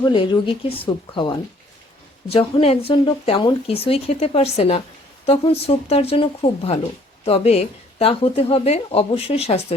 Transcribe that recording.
হলে রোগীকে স্যুপ খাওয়ান। যখন একজন লোক তেমন কিছুই খেতে পারছে না, তখন স্যুপ তার জন্য খুব ভালো। তবে তা হতে হবে অবশ্যই স্বাস্থ্য।